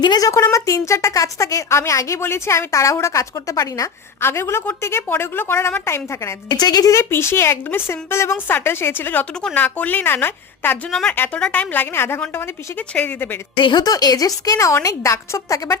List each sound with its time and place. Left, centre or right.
0.0 s a woman's voice: left
0.5 s a woman's voice: left
4.2 s a woman's voice: left
6.6 s a woman's voice: left
6.9 s a woman's voice: left
11.3 s a woman's voice: centre
13.6 s a woman's voice: left
13.8 s a woman's voice: left